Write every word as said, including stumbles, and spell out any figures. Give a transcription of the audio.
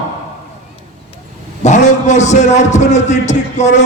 ভারতবর্ষের অর্থনীতি ঠিক করো।